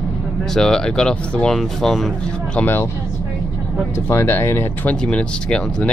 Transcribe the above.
So I got off the one from Clonmel to find that I only had 20 minutes to get onto the